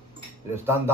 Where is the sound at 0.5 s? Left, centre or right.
Centre.